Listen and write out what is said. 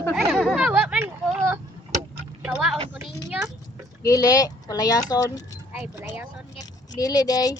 Ay, hawa man ko. Kawaon ko ninyo. Dili, palayason. Ay, palayason kay. Dili day.